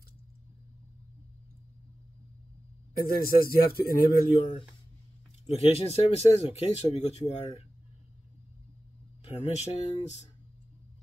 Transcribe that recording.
And then it says you have to enable your location services. Okay, so we go to our permissions.